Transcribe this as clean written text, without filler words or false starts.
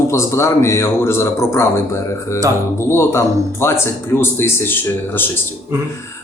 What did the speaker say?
Плацдармі, я говорю зараз про правий берег, було там 20 плюс тисяч рашистів.